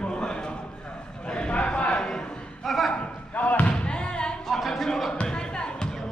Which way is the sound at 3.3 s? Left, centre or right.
Left.